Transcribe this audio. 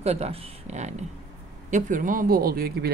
Bu kadar yani. Yapıyorum ama bu oluyor gibi.